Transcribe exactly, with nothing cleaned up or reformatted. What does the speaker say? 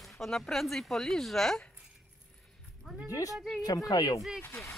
Ona prędzej poliże. One Widzisz? Ciamkają. Językiem.